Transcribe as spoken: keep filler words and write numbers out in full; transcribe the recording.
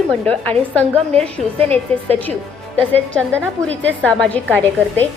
मंडळ आणि संगमनेर शिवसेनेचे सचिव तसेच चंदनापुरीचे सामाजिक कार्यकर्ते.